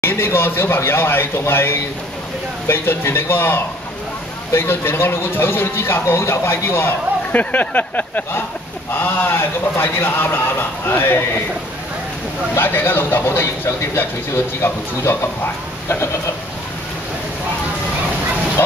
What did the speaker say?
呢個小朋友係仲係未盡全力喎，未盡全力，我哋會取消你資格個，好就快啲喎。啊，唉，咁啊快啲啦，啱啦啱啦，唉，唔係突然間老豆冇得影相添，真係取消咗資格，會少咗個金牌。好。